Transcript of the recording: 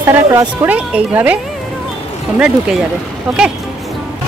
তারা ক্রস করে এইভাবে তোমরা ঢুকে যাবে। ওকে।